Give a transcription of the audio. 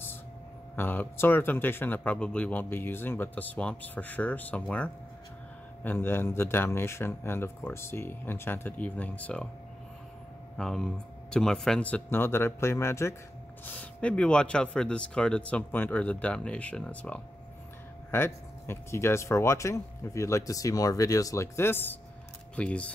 Sower of Temptation I probably won't be using, but the Swamps for sure somewhere. And then the Damnation, and of course the Enchanted Evening. So to my friends that know that I play Magic, maybe watch out for this card at some point, or the Damnation as well. All right, thank you guys for watching. If you'd like to see more videos like this, please